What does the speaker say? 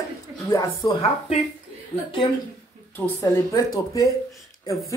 We are so happy. We came to celebrate, to pay a visit.